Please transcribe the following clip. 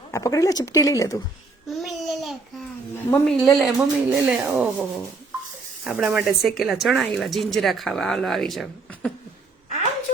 આ પકડી લે, ચીપટી લઈ લે તું. મમ્મી લે લે. મમ્મી લે લે, મમ્મી લે લે. ઓહો, આપણા માટે શેકેલા ચણા આવ્યા, જીંજરા ખાવા. હાલો, આવી જાવ.